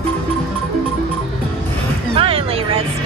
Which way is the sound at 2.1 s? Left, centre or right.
Centre.